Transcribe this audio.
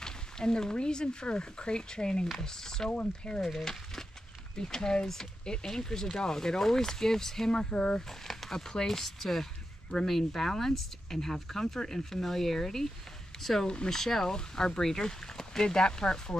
And the reason for crate training is so imperative because it anchors a dog. It always gives him or her a place to remain balanced and have comfort and familiarity. So Michelle, our breeder, did that part for